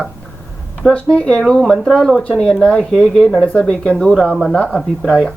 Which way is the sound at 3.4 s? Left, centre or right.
Centre.